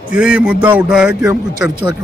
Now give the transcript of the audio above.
यही मुद्दा उठा है कि हमको चर्चा।